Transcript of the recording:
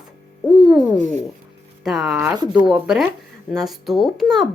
У. Так, добре. Наступна.